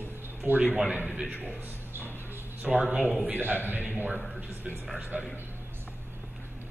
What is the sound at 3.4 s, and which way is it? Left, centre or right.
Speech, right.